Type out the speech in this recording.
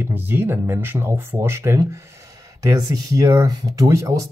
Jenen Menschen auch vorstellen, der sich hier durchaus